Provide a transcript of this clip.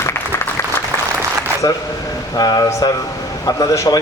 Sir, আপনাদের সবাই।